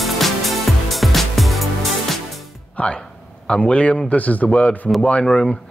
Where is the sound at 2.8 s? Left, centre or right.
Left.